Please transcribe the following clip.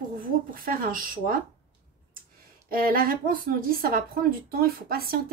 Pour vous, pour faire un choix. La réponse nous dit ça va prendre du temps, il faut patienter.